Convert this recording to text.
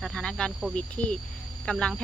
สถานการณ์โควิดที่กำลัง